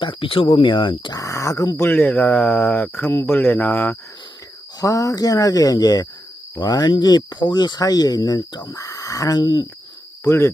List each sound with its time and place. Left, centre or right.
0.0 s speech: left
1.1 s speech: left
3.1 s speech: left
4.8 s speech: left
8.8 s speech: left
10.2 s cricket: left